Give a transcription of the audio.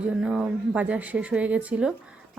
জন্য বাজার শেষ হয়ে গেছিলো।